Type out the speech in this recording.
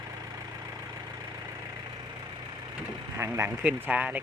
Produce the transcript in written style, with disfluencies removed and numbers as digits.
หางหลังขึ้นช้าเล็ก